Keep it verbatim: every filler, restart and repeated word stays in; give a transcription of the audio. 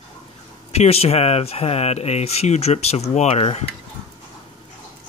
Appears to have had a few drips of water.